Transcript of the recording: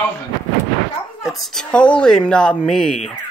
It's totally not me.